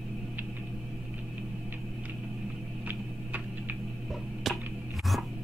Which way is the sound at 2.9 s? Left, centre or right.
Right.